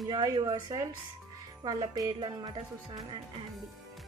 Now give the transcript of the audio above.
Enjoy yourselves. వాళ్ళ పేర్లు అనమాట సుసాన్ అండ్ యాండీ.